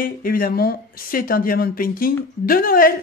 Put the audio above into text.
Et évidemment, c'est un diamond painting de Noël.